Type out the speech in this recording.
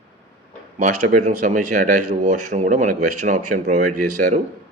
Master బెడ్రూమ్కి సంబంధించిన attached washroom కూడా మనకు western option provide చేశారు.